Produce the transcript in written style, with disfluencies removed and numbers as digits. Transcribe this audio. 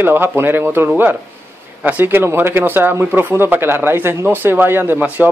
La vas a poner en otro lugar. Así que lo mejor es que no sea muy profundo para que las raíces no se vayan demasiado.